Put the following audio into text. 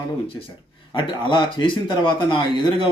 ఉంచేశారు. అటు అలా చేసిన తర్వాత నా ఎదురుగా.